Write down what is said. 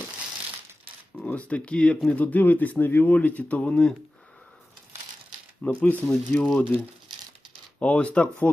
Ось такі, як не додивитись на Віоліті, то вони написано діоди. А ось так.